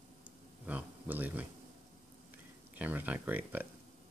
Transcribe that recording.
Well, believe me, camera's not great, but.